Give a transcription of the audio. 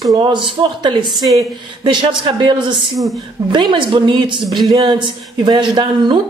Pilosos, fortalecer, deixar os cabelos assim bem mais bonitos, brilhantes e vai ajudar no